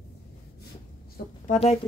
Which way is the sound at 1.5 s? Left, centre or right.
Left.